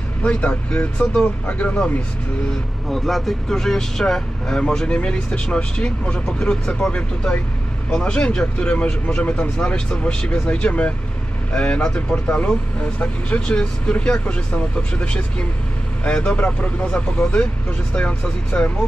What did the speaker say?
No i tak, co do Agronomist, no, dla tych, którzy jeszcze może nie mieli styczności, może pokrótce powiem tutaj o narzędziach, które możemy tam znaleźć, co właściwie znajdziemy na tym portalu. Z takich rzeczy, z których ja korzystam, no to przede wszystkim dobra prognoza pogody, korzystająca z ICM-u.